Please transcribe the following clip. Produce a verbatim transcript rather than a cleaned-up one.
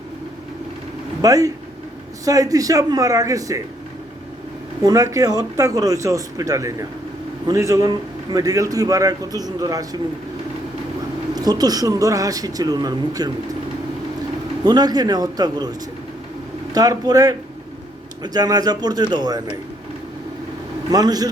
ভাই, সাইদি সাহেব মারা গেছে, ওনাকে হত্যা করা হয়েছে হসপিটালে না। উনি যখন মেডিকেল থেকে বাড়ায় কত সুন্দর হাসি মুখ, কত সুন্দর হাসি ছিল ওনার মুখের মধ্যে, ওনাকে না হত্যা করা হয়েছে। তারপরে জানাজা পড়তে দেওয়া হয় নাই মানুষের।